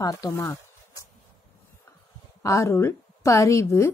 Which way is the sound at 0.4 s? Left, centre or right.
Left.